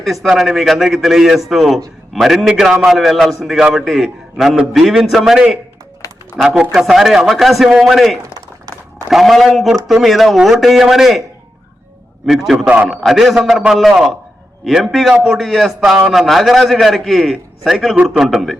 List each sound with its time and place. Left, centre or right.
0.0 s a man's voice: centre
6.0 s a sound: left
6.7 s a man's voice: centre
12.2 s a man's voice: centre
12.6 s a man's voice: centre
12.9 s a man's voice: centre